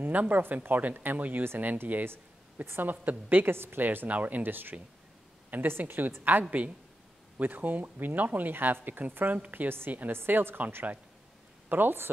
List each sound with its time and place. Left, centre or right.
0.0 s speech: right
2.0 s a woman's voice: right
3.5 s speech: right